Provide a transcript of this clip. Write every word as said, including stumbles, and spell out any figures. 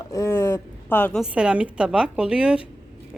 E, pardon, seramik tabak oluyor.